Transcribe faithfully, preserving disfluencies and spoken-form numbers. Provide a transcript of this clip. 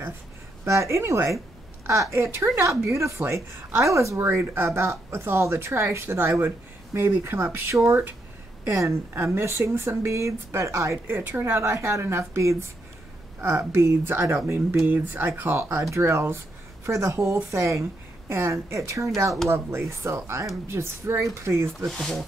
But anyway, uh, it turned out beautifully. I was worried about with all the trash that I would maybe come up short and uh, missing some beads, but I it turned out I had enough beads, uh, beads, I don't mean beads, I call uh, drills for the whole thing, and it turned out lovely. So I'm just very pleased with the whole